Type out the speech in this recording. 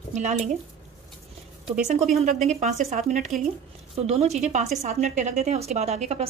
मिला लेंगे। तो बेसन को भी हम रख देंगे 5 से 7 मिनट के लिए। तो दोनों चीज़ें 5 से 7 मिनट पे रख देते हैं, उसके बाद आगे का प्रोसेस।